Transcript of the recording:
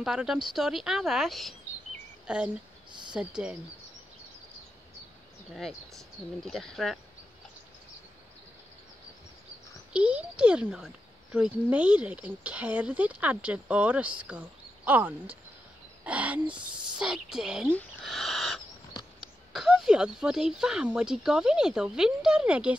Barod am stori arall? Yn sydyn. Reit, ni'n mynd i dechrau. Un diwrnod, roedd Meurig yn cerdded adref o'r ysgol, ond yn sydyn, cofiodd fod ei fam wedi gofyn iddo fynd â'r neges.